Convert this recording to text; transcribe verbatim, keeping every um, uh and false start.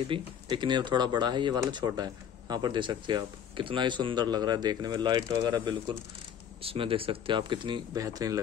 भी, लेकिन ये थोड़ा बड़ा है, ये वाला छोटा है। यहाँ पर देख सकते हैं आप कितना ही सुंदर लग रहा है देखने में, लाइट वगैरह बिल्कुल इसमें देख सकते हैं आप कितनी बेहतरीन लग।